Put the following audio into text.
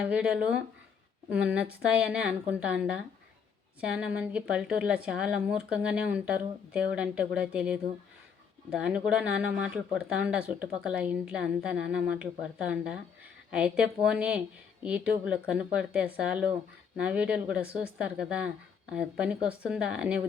వీడియోలు నచ్చుతాయని అనుకుంటా ఉండా. చాలా మందికి పల్లెటూరులో చాలా మూర్ఖంగానే ఉంటారు, దేవుడు అంటే కూడా తెలియదు. దాన్ని కూడా నానా మాటలు పడుతూ ఉండా, చుట్టుపక్కల ఇంట్లో అంతా నానా మాటలు పడుతూ ఉండా. అయితే పోనీ యూట్యూబ్లో కనపడితే చాలు, నా వీడియోలు కూడా చూస్తారు కదా, పనికి వస్తుందా అనే.